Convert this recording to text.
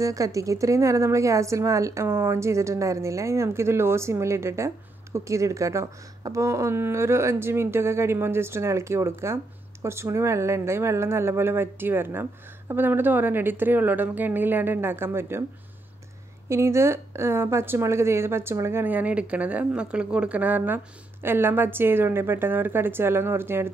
കത്തിക്കുക. ഇത്രയും നേരം നമ്മൾ ഗ്യാസിൽ ഓൺ ചെയ്തിട്ടുണ്ടായിരുന്നില്ല. ഇനി നമുക്കിത് ലോ സിമ്മിലിട്ടിട്ട് കുക്ക് ചെയ്തെടുക്കാം കേട്ടോ. അപ്പോൾ ഒരു 5 മിനിറ്റൊക്കെ കഴിയുമ്പോൾ ജസ്റ്റ് ഒന്ന് ഇളക്കി കൊടുക്കുക. കുറച്ചും കൂടി വെള്ളമുണ്ട്, ഈ വെള്ളം നല്ലപോലെ വറ്റി വരണം. അപ്പോൾ നമ്മുടെ തോരൻ റെഡി. ഇത്രയേ ഉള്ളൂ, നമുക്ക് എണ്ണയില്ലാണ്ട് ഉണ്ടാക്കാൻ പറ്റും. ഇനി ഇത് പച്ചമുളക് ചെയ്ത് പച്ചമുളകാണ് ഞാൻ എടുക്കണത്. മക്കൾക്ക് കൊടുക്കണ കാരണം എല്ലാം പച്ച ചെയ്തുകൊണ്ട് പെട്ടെന്ന് അവർ കടിച്ചാലോ എന്ന് പറഞ്ഞ് ഞാൻ.